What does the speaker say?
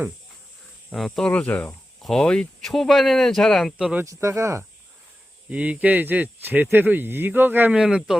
떨어져요. 거의 초반에는 잘 안 떨어지다가 이게 이제 제대로 익어가면은.